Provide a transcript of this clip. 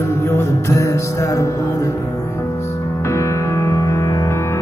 You're the past I don't wanna erase.